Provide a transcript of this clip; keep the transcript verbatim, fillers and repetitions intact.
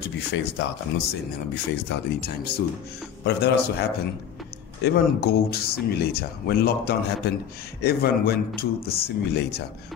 To be phased out. I'm not saying they're gonna be phased out anytime soon, but if that was to happen, everyone go to simulator. When lockdown happened, everyone went to the simulator.